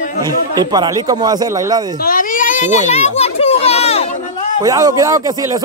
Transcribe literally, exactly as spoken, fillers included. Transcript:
Y para Ali, ¿cómo va a ser la Gladys? Todavía hay en el agua, chuga. Cuidado, cuidado que si le